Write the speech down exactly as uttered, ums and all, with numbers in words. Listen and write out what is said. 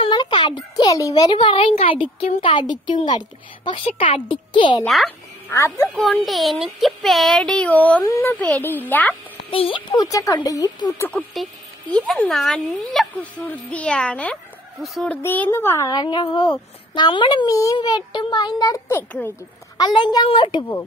നമ്മൾ കടിക്കല്ല, ഇവര് പറയും കടിക്കും കടിക്കും കടിക്കും, പക്ഷെ കടിക്കേല. അതുകൊണ്ട് എനിക്ക് പേടിയൊന്നും പേടിയില്ല. ഈ പൂച്ച കണ്ടു, ഈ പൂച്ചക്കുട്ടി ഇത് നല്ല കുസൃതിയാണ്. കുസൃതി എന്ന് പറഞ്ഞോ, നമ്മള് മീൻ വെട്ടുമ്പോ അതിന്റെ അടുത്തേക്ക് വരും, അല്ലെങ്കിൽ അങ്ങോട്ട് പോകും.